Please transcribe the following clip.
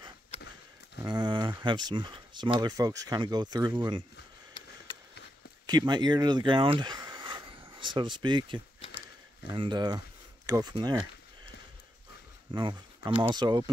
Have some other folks kind of go through and keep my ear to the ground, so to speak, and go from there. No, I'm also open.